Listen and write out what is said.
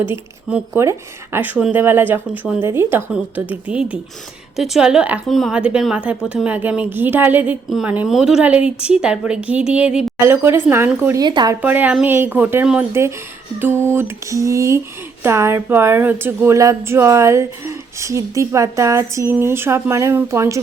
দিক মুখ করে, আর সন্ধেবেলা যখন সন্ধে দিই তখন উত্তর দিক দিয়েই দিই। তো চলো এখন মহাদেবের মাথায় প্রথমে আগে আমি ঘি ঢালে দিই, মানে মধু ঢালে দিচ্ছি, তারপরে ঘি দিয়ে দিই। ভালো করে স্নান করিয়ে তারপরে আমি এই ঘটের মধ্যে দুধ, ঘি, তারপর হচ্ছে গোলাপ জল, সিদ্ধি পাতা, চিনি সব মানে।